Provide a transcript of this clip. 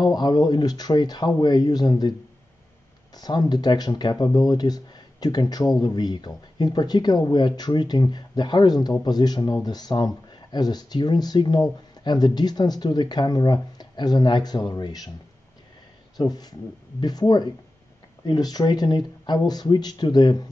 Now I will illustrate how we are using the sump detection capabilities to control the vehicle. In particular, we are treating the horizontal position of the sump as a steering signal and the distance to the camera as an acceleration. So before illustrating it, I will switch to the